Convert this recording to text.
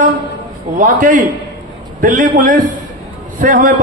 वाकई दिल्ली पुलिस से हमें।